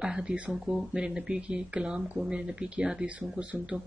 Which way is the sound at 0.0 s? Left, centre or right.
Centre.